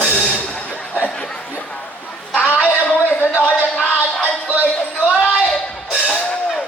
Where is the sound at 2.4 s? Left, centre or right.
Left.